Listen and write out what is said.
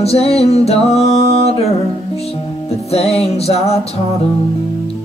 And daughters, the things I taught 'em.